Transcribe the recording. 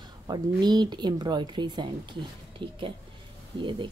और NEET embroideries हैं इनकी, ठीक है। ये देख।